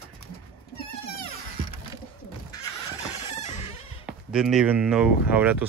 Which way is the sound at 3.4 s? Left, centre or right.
Centre.